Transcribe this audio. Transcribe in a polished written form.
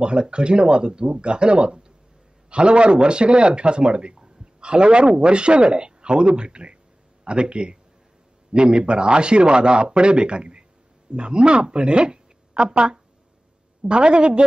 ಬಹಳ ಕಠಿಣವಾದದ್ದು, ಗಹನವಾದದ್ದು. ಹಲವಾರು ವರ್ಷಗಳೇ ಅಭ್ಯಾಸ ಮಾಡಬೇಕು. ಹಲವಾರು ವರ್ಷಗಳೇ? ಹೌದು ಭಟ್ರೆ, ಅದಕ್ಕೆ ನಿಮ್ಮಿಬ್ಬರ ಆಶೀರ್ವಾದ ಅಪ್ಪಣೆ ಬೇಕಾಗಿದೆ. ನಮ್ಮ ಅಪ್ಪಣೆ? ಅಪ್ಪ, ಭವದ ವಿದ್ಯೆ.